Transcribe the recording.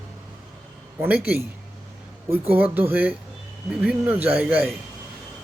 অনেকেই ঐক্যবদ্ধ হয়ে বিভিন্ন জায়গায়।